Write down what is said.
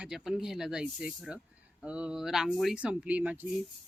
भाज्या पण घ्यायला जायचं आहे खरं. रांगोळी संपली माझी.